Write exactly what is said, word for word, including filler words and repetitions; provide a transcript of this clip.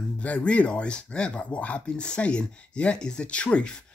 They realise, yeah, that what I've been saying, yeah, is the truth.